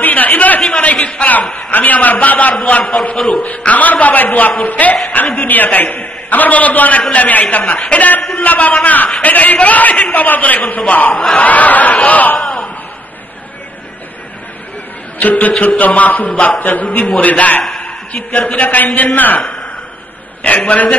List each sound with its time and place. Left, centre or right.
0.0 s a man's voice: left
1.7 s a man's voice: left
15.1 s a man's voice: left
17.7 s a sound: left
18.3 s a man's voice: left
20.4 s a man's voice: left